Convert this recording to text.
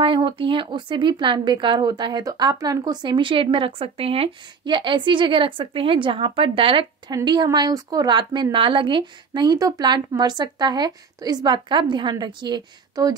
होती हैं उससे भी प्लांट बेकार होता है। तो आप प्लांट को सेमी शेड में रख सकते हैं या ऐसी जगह रख सकते हैं जहां पर डायरेक्ट ठंडी हवाएं उसको रात में ना लगें, नहीं तो प्लांट मर सकता है। तो इस बात का आप ध्यान रखिए। तो।